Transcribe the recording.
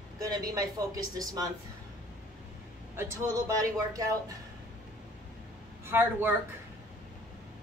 Gonna be my focus this month. A total body workout, hard work.